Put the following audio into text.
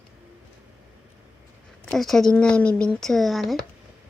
그래서 제 닉네임이 민트하늘.